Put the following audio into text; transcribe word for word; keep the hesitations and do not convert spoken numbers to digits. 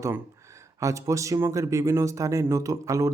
আজ পশ্চিমবঙ্গের বিভিন্ন স্থানে নতুন আলুর।